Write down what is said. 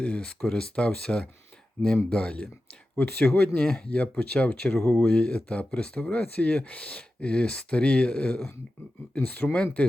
скористався ним далі. От сьогодні я почав черговий етап реставрації. Старі інструменти.